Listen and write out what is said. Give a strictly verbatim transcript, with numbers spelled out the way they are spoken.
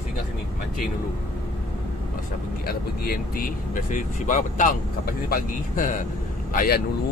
Singgah sini, mancing dulu. Masa pergi, ada pergi M T, biasa si barang petang, sampai sini pagi. Layan dulu.